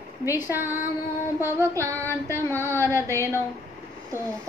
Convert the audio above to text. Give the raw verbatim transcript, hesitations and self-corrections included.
વિસામો ભવક્લાંત મારદેનો તું.